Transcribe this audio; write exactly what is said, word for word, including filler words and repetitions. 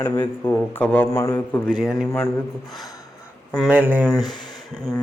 ಮಾಡಬೇಕು, ಕಬಾಬ್ ಮಾಡಬೇಕು, ಬಿರಿಯಾನಿ ಮಾಡಬೇಕು, ಆಮೇಲೆ.